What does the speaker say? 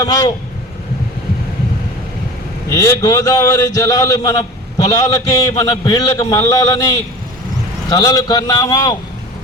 ఏ గోదావరి జలాలు మన పొలాలకి మన బీళ్ళకి మళ్ళాలని కలలు కన్నామో.